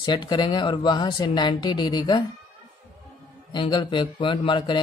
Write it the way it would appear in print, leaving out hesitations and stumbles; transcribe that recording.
Set करेंगे और वहाँ से 90 डिग्री का एंगल पे एक पॉइंट मार्क करेंगे।